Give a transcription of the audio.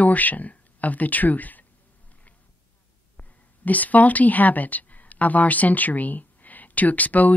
Distortion of the truth. This faulty habit of our century to expose